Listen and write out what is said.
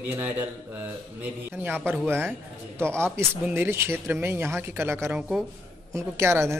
Indian idol में भी यहाँ पर हुआ है, तो आप इस बुंदेली क्षेत्र में यहाँ के कलाकारों को उनको क्या राय?